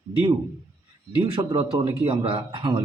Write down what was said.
Due, due শব্দের অর্থ অনেকেই আমরা।